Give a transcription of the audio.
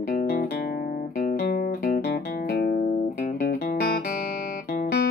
(no speech)